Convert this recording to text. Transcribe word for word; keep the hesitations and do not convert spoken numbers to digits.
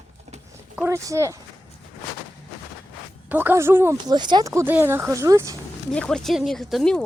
Короче, покажу вам площадку, де я нахожусь, для квартирних домів.